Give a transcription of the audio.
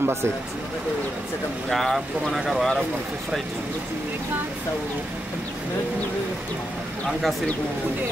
Sei? Ya, mukomana akarwara kubva musi Friday, anga asiri.